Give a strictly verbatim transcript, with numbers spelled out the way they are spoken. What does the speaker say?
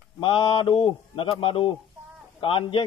มาดูนะครับมาดู การแย่ง